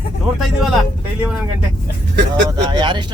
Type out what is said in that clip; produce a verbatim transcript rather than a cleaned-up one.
ನೋಡ್ತಾ ಇದೀವಲ್ಲ ಡೈಲಿ ಒಂದೊಂದು ಗಂಟೆ. ಹೌದಾ? ಯಾರಿಷ್ಟ?